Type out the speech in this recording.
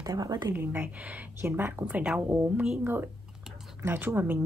Tai họa bất thình lình này khiến bạn cũng phải đau ốm, nghĩ ngợi. Nói chung là mình.